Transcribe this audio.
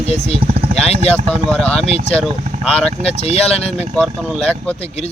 చేసి న్యాయం చేస్తామని వారు హామీ ఇచ్చారు. ఆ రకంగా చేయాలనేది మేము కోరుతున్నాం. లేకపోతే.